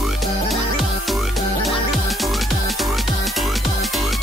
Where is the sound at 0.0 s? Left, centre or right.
Centre.